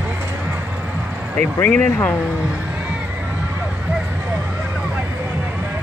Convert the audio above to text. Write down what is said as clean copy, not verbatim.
They bringing it home.